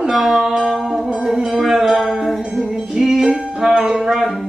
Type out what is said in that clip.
Long will I keep on running?